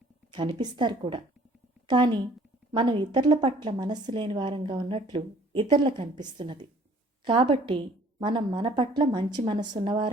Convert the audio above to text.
కనిపిస్తారు కూడా. కానీ మనం ఇతరుల పట్ల మనస్సు లేని వారంగా ఉన్నట్లు ఇతరులకు కనిపిస్తున్నది. కాబట్టి మనం మన పట్ల మంచి మనస్సున్నవారు.